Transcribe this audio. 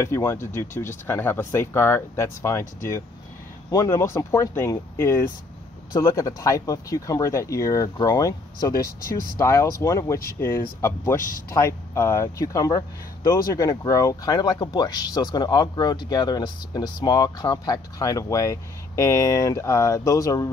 If you want to do two, just to kind of have a safeguard, that's fine to do. One of the most important things is to look at the type of cucumber that you're growing. So there's two styles, one of which is a bush type cucumber. Those are going to grow kind of like a bush. So it's going to all grow together in a small, compact kind of way. And those are